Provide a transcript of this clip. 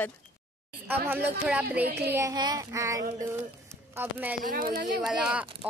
अब हम लोग थोड़ा ब्रेक लिए हैं एंड अब मैं ली हूँ ये वाला।